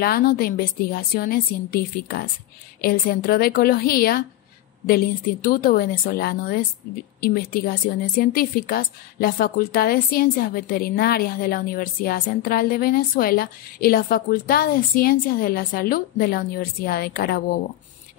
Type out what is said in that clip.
De Investigaciones Científicas, el Centro de Ecología del Instituto Venezolano de Investigaciones Científicas, la Facultad de Ciencias Veterinarias de la Universidad Central de Venezuela y la Facultad de Ciencias de la Salud de la Universidad de Carabobo.